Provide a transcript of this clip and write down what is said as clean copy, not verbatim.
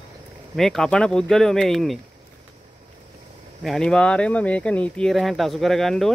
මේ කපන පුද්ගලයෝ මේ ඉන්නේ. මේ අනිවාර්යයෙන්ම මේක නීතියේ රැහැනට අසු කරගන්න ඕනේ.